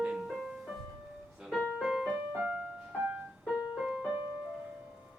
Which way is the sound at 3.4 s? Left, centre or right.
Centre.